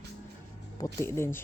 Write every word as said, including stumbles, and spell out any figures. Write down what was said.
Puti din siya.